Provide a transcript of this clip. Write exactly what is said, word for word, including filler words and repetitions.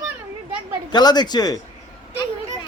খেলা দেখছে।